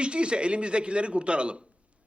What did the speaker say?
Hiç değilse elimizdekileri kurtaralım.